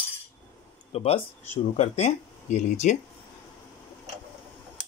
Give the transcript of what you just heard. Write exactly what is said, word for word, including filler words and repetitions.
तो बस शुरू करते हैं। ये लीजिए।